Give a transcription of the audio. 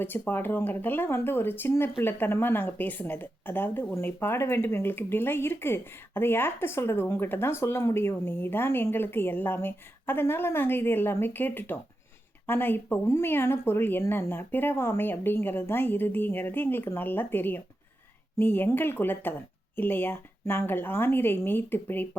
வச்சு பாடுறோங்கிறதெல்லாம் வந்து ஒரு சின்ன பிள்ளைத்தனமாக நாங்கள் பேசுனது. அதாவது உன்னை பாட வேண்டும், எங்களுக்கு இப்படியெல்லாம் இருக்குது, அதை யார்கிட்ட சொல்கிறது, உங்ககிட்ட தான் சொல்ல முடியும், நீ தான் எங்களுக்கு எல்லாமே, அதனால் நாங்கள் இது எல்லாமே கேட்டுட்டோம். ஆனால் இப்போ உண்மையான பொருள் என்னன்னா பிறவாமை அப்படிங்கிறது தான் இறுதிங்கிறது எங்களுக்கு நல்லா தெரியும். நீ எங்கள் குலத்தவன் இல்லையா, நாங்கள் ஆனிரை மேய்த்து பிழைப்ப.